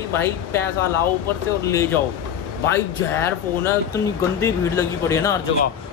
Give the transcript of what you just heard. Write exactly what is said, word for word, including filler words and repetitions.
भाई पैसा लाओ ऊपर से और ले जाओ। भाई जहर फोन है, इतनी गंदी भीड़ लगी पड़ी है ना हर जगह।